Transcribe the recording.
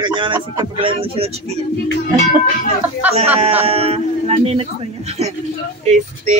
Regañaban así que porque la andan diciendo chiquilla. La nena extraña.